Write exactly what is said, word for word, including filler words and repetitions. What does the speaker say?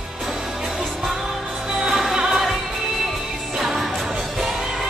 Que tus manos me acarician.